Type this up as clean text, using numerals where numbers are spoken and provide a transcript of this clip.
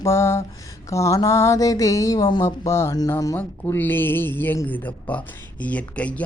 காணாத தெய்வம் அப்பா நமக்குள்ளே இயங்குதப்பா. இயற்கை.